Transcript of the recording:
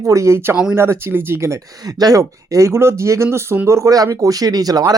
পড়ি এই চাউমিন আর চিলি চিকেনের। যাই হোক, এইগুলো দিয়ে কিন্তু সুন্দর করে আমি কষিয়ে নিয়েছিলাম। আর